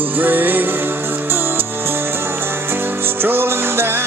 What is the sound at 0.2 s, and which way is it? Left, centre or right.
Music, right.